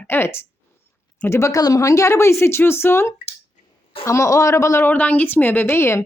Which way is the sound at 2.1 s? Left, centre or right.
Left.